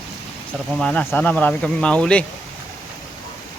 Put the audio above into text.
Sarap pumana. Sana marami kami mahuli.